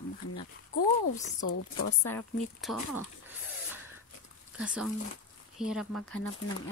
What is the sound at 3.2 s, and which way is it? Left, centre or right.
Pig, centre.